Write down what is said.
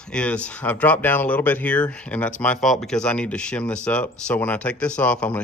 Is I've dropped down a little bit here, and that's my fault because I need to shim this up. So when I take this off, I'm going to